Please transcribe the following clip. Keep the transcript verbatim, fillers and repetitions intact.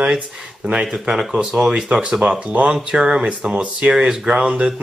Knights. The Knight of Pentacles always talks about long term. It's the most serious, grounded.